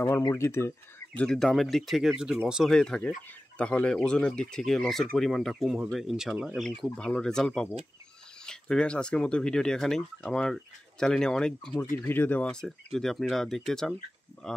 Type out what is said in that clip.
আমার মুরগিতে যদি দামের দিক থেকে যদি লসও হয়ে থাকে, তাহলে ওজনের দিক থেকে লসের পরিমাণটা কম হবে ইনশাল্লাহ, এবং খুব ভালো রেজাল্ট পাবো। তো ভিউয়ার্স, আজকের মতো ভিডিওটি এখানেই। আমার চ্যানেলে অনেক মুরগির ভিডিও দেওয়া আছে, যদি আপনারা দেখতে চান।